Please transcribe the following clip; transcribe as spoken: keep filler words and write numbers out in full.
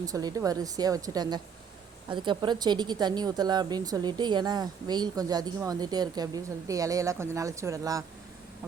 சொல்லிட்டு வரிசையாக வச்சுட்டேங்க. அதுக்கப்புறம் செடிக்கு தண்ணி ஊற்றலாம் அப்படின்னு சொல்லிட்டு, ஏன்னா வெயில் கொஞ்சம் அதிகமாக வந்துகிட்டே இருக்குது அப்படின்னு சொல்லிட்டு இலையெல்லாம் கொஞ்சம் நனைச்சி விடலாம்.